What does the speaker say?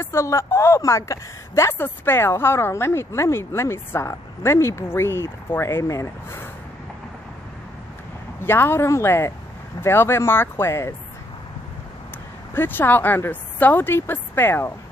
Oh my God, that's a spell. Hold on, let me stop. Let me breathe for a minute. Y'all done let Velvet Marquez put y'all under so deep a spell.